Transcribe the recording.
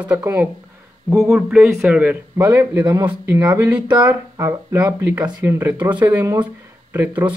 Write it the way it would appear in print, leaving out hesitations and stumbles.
Está como Google Play Server, ¿vale? Le damos inhabilitar a la aplicación, retrocedemos.